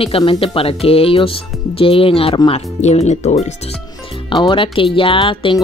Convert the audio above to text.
Únicamente para que ellos lleguen a armar, llévenle todo listos. Ahora que ya tengo